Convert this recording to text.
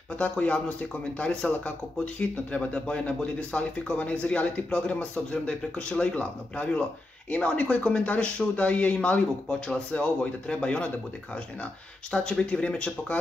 Pa tako javnost je komentarisala kako pod hitno treba da Bojana bude diskvalifikovana iz reality programa s obzirom da je prekršila i glavno pravilo. Ima oni koji komentarišu da je i Malivuk počela sve ovo i da treba i ona da bude kažnjena. Šta će biti, vrijeme će pokazati.